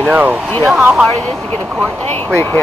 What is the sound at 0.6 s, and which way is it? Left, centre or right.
Speech, centre.